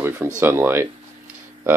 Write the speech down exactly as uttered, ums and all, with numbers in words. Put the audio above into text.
From sunlight.